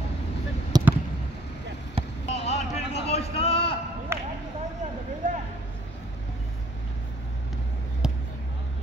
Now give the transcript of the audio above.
Aferin o boşta.